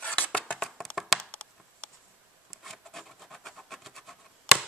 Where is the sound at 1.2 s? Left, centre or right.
Centre.